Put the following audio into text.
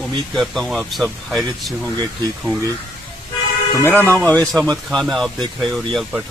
उम्मीद करता हूँ आप सब खैरियत से होंगे, ठीक होंगे। तो मेरा नाम अवैस अहमद खान है, आप देख रहे हो रियल।